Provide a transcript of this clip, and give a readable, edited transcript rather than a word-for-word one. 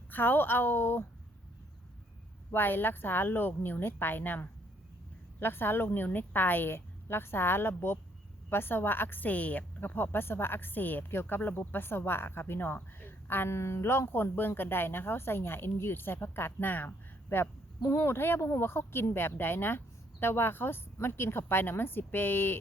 เขาเอา ไว้รักษาโรคนิ่วในไตนำ รักษาโรคนิ่วในไต รักษาระบบปัสสาวะอักเสบกระเพาะปัสสาวะอักเสบ เกี่ยวกับระบบปัสสาวะค่ะพี่น้อง อันลองคนเบิ่งก็ได้นะเขาใส่หญ้าเอ็นยืดใส่ผักกาดน้ำแบบบ่ฮู้ถ้าอยากบ่ฮู้ว่าเขากินแบบใดนะ แต่ว่าเขามันกินเข้าไปน่ะมันสิไป